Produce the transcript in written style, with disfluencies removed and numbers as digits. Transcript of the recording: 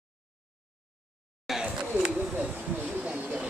Hey, what's that?